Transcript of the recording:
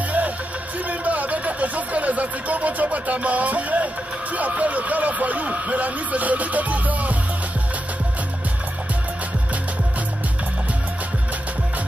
Tu mimba avec quelque chose que les asticots vont choper ta mort. Tu appelles le gars le voyou, mais la nuit c'est chez lui que tu dors.